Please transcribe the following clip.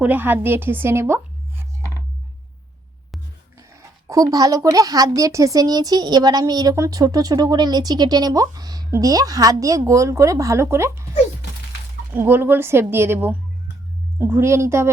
করে হাত দিয়ে ঠেসে নেব। খুব ভালো করে হাত দিয়ে ঠেসে নিয়েছি। এবার আমি এরকম ছোট ছোট করে লেচি কেটে নেব, দিয়ে হাত দিয়ে গোল করে ভালো করে গোল গোল শেপ দিয়ে দেব। ঘুরিয়ে নিতে হবে।